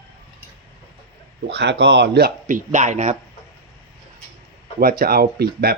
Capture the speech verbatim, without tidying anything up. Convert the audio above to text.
ลูกค้าก็เลือกปีกได้นะครับ ว่าจะเอาปีกแบบ